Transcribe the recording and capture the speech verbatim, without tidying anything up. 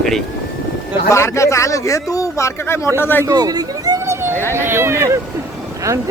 इकडे. बारका चालेल, घे तू. बारका काय मोठा जाय तो.